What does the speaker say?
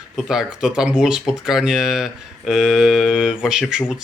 To tak, to tam było spotkanie właśnie przywódcy.